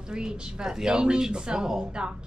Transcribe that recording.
Outreach, but they The outreach need in the some fall.